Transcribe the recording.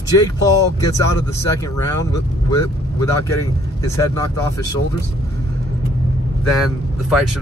Jake Paul gets out of the second round without getting his head knocked off his shoulders, then the fight should